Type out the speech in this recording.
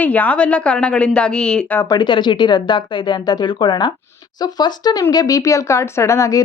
ಯಾವೆಲ್ಲ ಕಾರಣಗಳಿಂದಾಗಿ ಪಡಿತರ ಚೀಟಿ ರದ್ದಾಗ್ತಾ ಇದೆ ಅಂತ ತಿಳ್ಕೊಳ್ಳೋಣ. ಸೊ ಫಸ್ಟ್ ನಿಮಗೆ BPL card sudden ಆಗಿ.